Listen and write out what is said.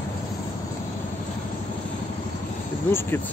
Сидушки.